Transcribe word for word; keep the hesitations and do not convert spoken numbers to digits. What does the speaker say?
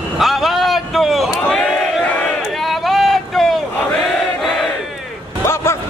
आवाज दो, आवाज दो, वापस।